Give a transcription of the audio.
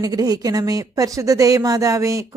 അനുഗ്രഹിക്കണമേ. പരിശുദ്ധ ദൈവമാതാവേ,